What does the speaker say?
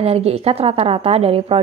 Energi ikat rata-rata dari